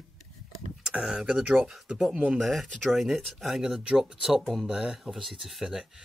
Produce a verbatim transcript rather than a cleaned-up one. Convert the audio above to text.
Uh, I'm gonna drop the bottom one there to drain it. I'm gonna drop the top one there, obviously, to fill it.